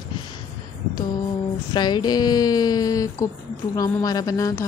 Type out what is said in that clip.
तो फ्राइडे को प्रोग्राम हमारा बना था।